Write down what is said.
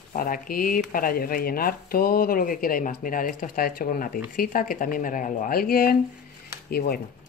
Para aquí, para rellenar todo lo que queráis más. Mirad, esto está hecho con una pincita que también me regaló alguien. Y bueno.